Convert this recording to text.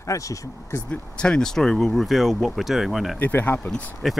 Actually, because telling the story will reveal what we're doing, won't it? If it happens. If it